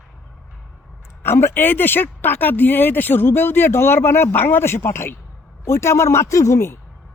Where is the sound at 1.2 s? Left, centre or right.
Left.